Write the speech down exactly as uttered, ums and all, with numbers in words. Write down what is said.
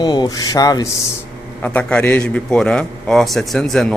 O Chaves Atacarejo Ibiporã, ó, setecentos e dezenove.